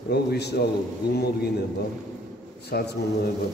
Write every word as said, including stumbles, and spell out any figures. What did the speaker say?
რომ ვისწავლოთ გულმოდგინება, სარწმუნოება.